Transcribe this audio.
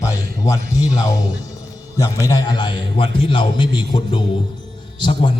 ไปวันที่เรา ยังไม่ได้อะไร วันที่เราไม่มีคนดู สักวัน